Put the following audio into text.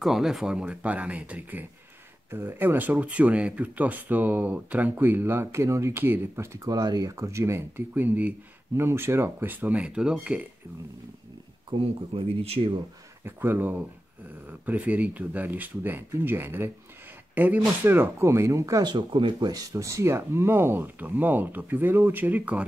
Con le formule parametriche. È una soluzione piuttosto tranquilla che non richiede particolari accorgimenti, quindi non userò questo metodo che comunque, come vi dicevo, è quello preferito dagli studenti in genere, e vi mostrerò come in un caso come questo sia molto molto più veloce ricorrere.